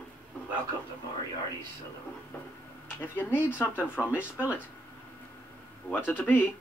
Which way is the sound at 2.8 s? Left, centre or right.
Left.